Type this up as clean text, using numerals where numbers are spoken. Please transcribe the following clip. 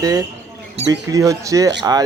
বিক্রি হচ্ছে। আর।